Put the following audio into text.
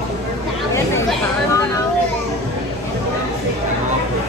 Cái này sợ ngon không?